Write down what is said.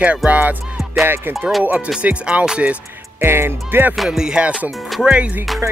Rods that can throw up to 6 ounces and definitely has some crazy